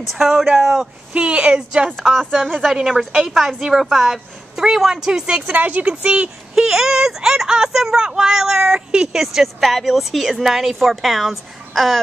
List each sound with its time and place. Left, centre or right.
0.1 s a woman's voice: centre
1.1 s speech: right
2.0 s a woman's voice: centre
5.5 s speech: right
6.5 s a woman's voice: centre